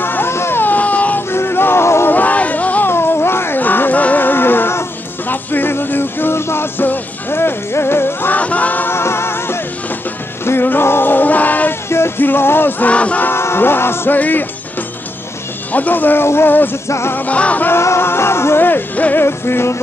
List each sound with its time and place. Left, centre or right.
0.0 s a sound: left
1.3 s music: left
2.1 s music: left
2.9 s music: left
8.4 s music: left
8.9 s music: left; by 13.3 s centre
13.3 s music: left
15.7 s speech: left
16.8 s music: left
17.1 s speech: left
17.6 s music: left
19.2 s music: left